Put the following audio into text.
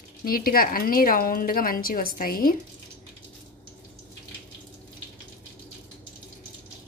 నీట్గా అన్నీ రౌండ్గా మంచిగా వస్తాయి.